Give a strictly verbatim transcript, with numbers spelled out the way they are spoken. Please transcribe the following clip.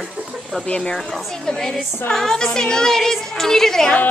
It'll be a miracle. Single ladies, all the single ladies. Can you do the dance?